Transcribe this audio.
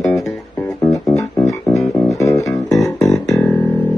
(no speech)